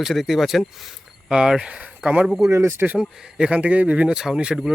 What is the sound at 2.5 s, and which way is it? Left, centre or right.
Speech, right.